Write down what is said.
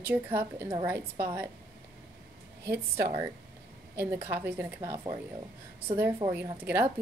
Put your cup in the right spot, hit start, and the coffee's going to come out for you. So therefore, you don't have to get up, you